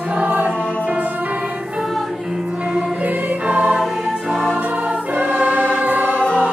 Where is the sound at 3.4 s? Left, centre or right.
Right.